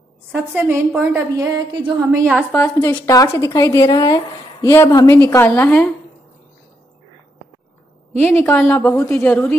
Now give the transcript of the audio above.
सबसे main point अब यह है कि जो हमें ये आसपास में जो स्टार्च दिखाई दे रहा है ये अब हमें निकालना है। ये निकालना बहुत ही जरूरी।